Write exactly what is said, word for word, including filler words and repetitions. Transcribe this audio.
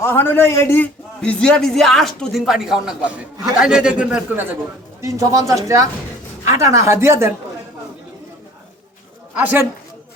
এখন হলো এডি ভিজিয়া ভিজিয়া আষ্ট দিন পানি খাওয়ান লাগবে আপনি, তাইলে দেখবেন পেট কমে যাবো। তিনশো পঞ্চাশ টাকা আটা না হাদিয়া দেন। আসেন।